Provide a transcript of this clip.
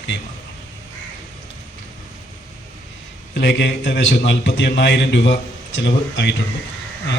കൈമാറും. ഇതിലേക്ക് ഏകദേശം 48,000 രൂപ ചിലവ് ആയിട്ടുണ്ട്.